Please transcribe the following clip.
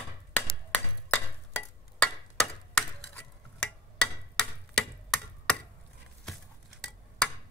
(no speech)